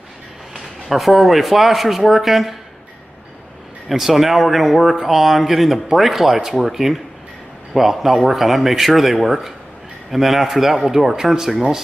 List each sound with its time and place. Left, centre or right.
0.8 s speech: centre
3.9 s speech: centre